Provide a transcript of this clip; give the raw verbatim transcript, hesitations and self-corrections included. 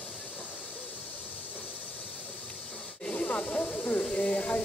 今トップ、えー、入